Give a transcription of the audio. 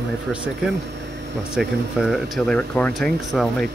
There for a second. Well, second for until they're at quarantine, because they'll need